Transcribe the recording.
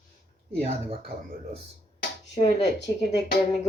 İyi hadi bakalım öyle olsun. Şöyle çekirdeklerini.